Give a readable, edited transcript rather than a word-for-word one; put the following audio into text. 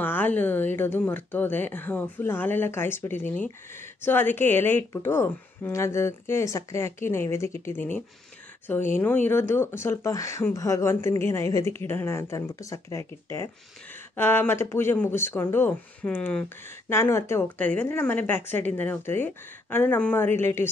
ಹಾಲು ಇಡೋದು ಮರ್ತೋದೆ, full ಹಾಲೆಲ್ಲ ಕಾಯಿಸ್ಬಿಟ್ಟಿದ್ದೀನಿ. So ಅದಕ್ಕೆ ಎಲೆ ಇಟ್ಬಿಟ್ಟು ಅದಕ್ಕೆ ಸಕ್ಕರೆ ಹಾಕಿ ನೈವೇದ್ಯಕ್ಕೆ ಇಟ್ಟಿದ್ದೀನಿ. ಸೊ ಏನೋ ಇರೋದು ಸ್ವಲ್ಪ ಭಗವಂತನಿಗೆ ನೈವೇದ್ಯಕ್ಕೆ ಇಡೋಣ ಅಂತ ಅಂದ್ಬಿಟ್ಟು ಸಕ್ಕರೆ ಹಾಕಿಟ್ಟೆ. ಮತ್ತು ಪೂಜೆ ಮುಗಿಸ್ಕೊಂಡು ನಾನು ಅತ್ತೆ ಹೋಗ್ತಾಯಿದ್ದೀವಿ. ಅಂದರೆ ನಮ್ಮ ಮನೆ ಬ್ಯಾಕ್ ಸೈಡಿಂದಲೇ ಹೋಗ್ತಾಯಿದ್ದೀವಿ, ಅಂದರೆ ನಮ್ಮ ರಿಲೇಟಿವ್ಸ್.